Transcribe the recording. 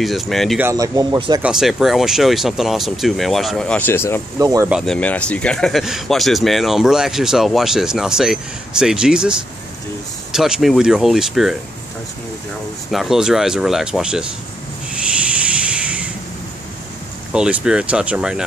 Jesus, man. You got like one more sec? I'll say a prayer. I want to show you something awesome too, man. Watch this. And don't worry about them, man. I see you. Watch this, man. Relax yourself. Watch this. Now say, Jesus, Jesus, touch me with your Holy Spirit. Touch me with your Holy Spirit. Now close your eyes and relax. Watch this. Holy Spirit, touch him right now.